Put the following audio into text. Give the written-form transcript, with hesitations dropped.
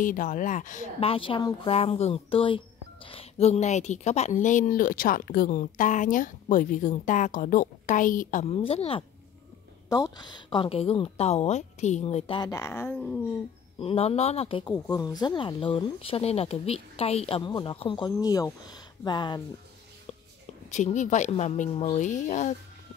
Đó là 300 g gừng tươi. Gừng này thì các bạn nên lựa chọn gừng ta nhé, bởi vì gừng ta có độ cay ấm rất là tốt. Còn cái gừng tàu ấy thì người ta đã nó là cái củ gừng rất là lớn, cho nên là cái vị cay ấm của nó không có nhiều, và chính vì vậy mà mình mới.